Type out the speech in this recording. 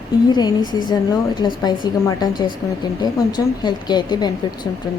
ఈ రైనీ సీజన్లో ఇట్లా స్పైసీగా మటన్ చేసుకుని తింటే కొంచెం హెల్త్కి అయితే బెనిఫిట్స్ ఉంటుంది.